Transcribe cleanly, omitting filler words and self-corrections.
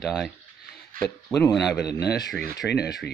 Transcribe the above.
Day. But when we went over to the nursery, the tree nursery.